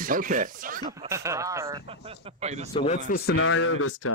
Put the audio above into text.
Okay. So what's the scenario this time?